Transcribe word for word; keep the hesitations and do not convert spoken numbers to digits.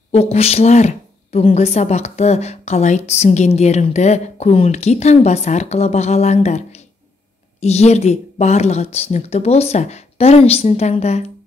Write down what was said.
Оқушылар, бүгінгі сабақты қалай түсінгендеріңді көңіл-күй таңбасы арқылы бағалаңдар. Егер де барлығы түсінікті болса, біріншісін таңда.